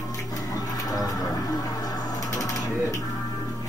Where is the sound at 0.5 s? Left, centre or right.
Left.